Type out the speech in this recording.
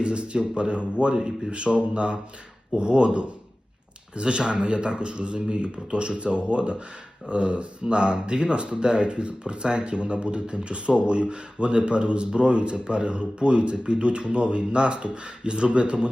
За стіл переговорів і пішов на угоду. Звичайно, я також розумію про те, що ця угода на 99% вона буде тимчасовою, вони переозброюються, перегрупуються, підуть в новий наступ і зробитимуть.